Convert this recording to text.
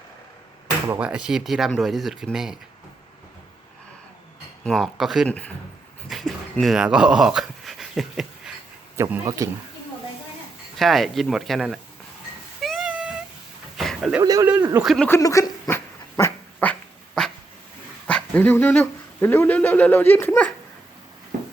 เขาบอกว่าอาชีพที่ร่ำรวยที่สุดคือแม่ งอกก็ขึ้น เหงื่อก็ออก จมก็เก่ง กินหมดเลยใช่ไหมเนี่ย ใช่ กินหมดแค่นั้นแหละ เร็วเร็วเร็วลุกขึ้นลุกขึ้นลุกขึ้น มา มาไปไปไปเร็วเร็วเร็วเร็วเร็วเร็วเร็วเร็วเร็วยืนขึ้นมา